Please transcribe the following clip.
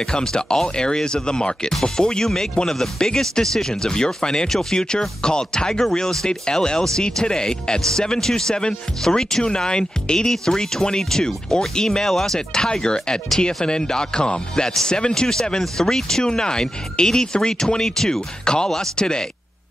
It comes to all areas of the market. Before you make one of the biggest decisions of your financial future, call Tiger Real Estate LLC today at 727-329-8322 or email us at tiger@tfnn.com. That's 727-329-8322. Call us today.